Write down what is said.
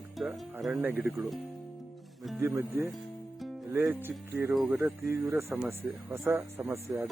ಅರಣ್ಯ ಗಿಡಗಳು ಮಧ್ಯೆ ಮಧ್ಯೆ ಎಲೆ ಚುಕ್ಕಿ ರೋಗದ ತೀವ್ರ ಸಮಸ್ಯೆ, ಹೊಸ ಸಮಸ್ಯೆ.